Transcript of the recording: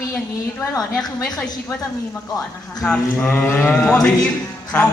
มีอย่างนี้ด้วยเหรอเนี่ยคือไม่เคยคิดว่าจะมีมาก่อนนะคะ ครับ เพราะว่าเมื่อกี้ ครับ